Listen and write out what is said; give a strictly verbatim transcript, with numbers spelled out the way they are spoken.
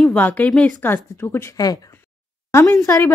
वाकई में इसका अस्तित्व कुछ है। हम इन सारी।